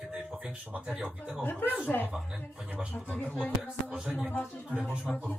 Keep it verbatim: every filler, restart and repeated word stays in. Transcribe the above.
Kiedy powiększył materiał wideo, był zszokowany, ponieważ wyglądało to jak stworzenie, które można porównać.